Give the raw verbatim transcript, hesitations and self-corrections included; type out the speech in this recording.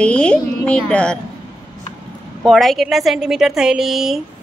પહોળાઈ કેટલા સેન્ટીમીટર થયેલી?